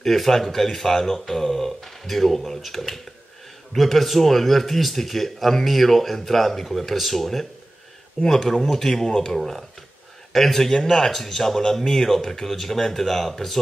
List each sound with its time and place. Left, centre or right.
0.0 s speech: centre
8.2 s speech: centre
10.3 s speech: centre